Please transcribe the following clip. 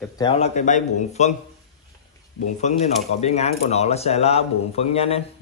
Tiếp theo là cái bay 4 phân. 4 phân thì nó có biên ngang của nó là sẽ là 4 phân nha anh em.